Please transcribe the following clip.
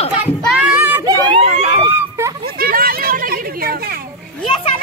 झुलाने वाला गिर गया। ये।